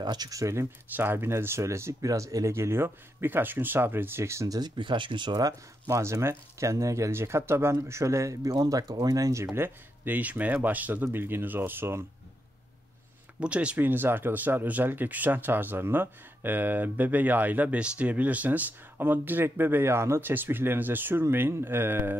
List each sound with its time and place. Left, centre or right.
0.0 s speech: right
0.9 s speech: right
4.6 s speech: right
5.9 s speech: right
13.4 s speech: centre